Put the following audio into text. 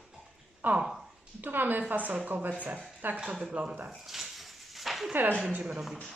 O, tu mamy fasolkowe C. Tak to wygląda. I teraz będziemy robić.